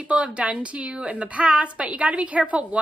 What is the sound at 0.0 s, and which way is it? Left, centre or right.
A woman's voice, right.